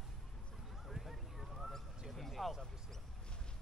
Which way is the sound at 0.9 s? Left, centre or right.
Centre.